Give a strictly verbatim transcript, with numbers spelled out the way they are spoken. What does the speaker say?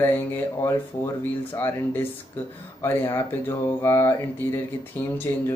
रहेंगे। All four wheels are in disc. और यहाँ पे जो होगा इंटीरियर की थीम चेंज।